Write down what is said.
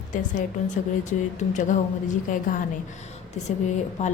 त्या साईडून सगळे जे तुमच्या गव्हामध्ये जी काय घाण आहे ते सगळे.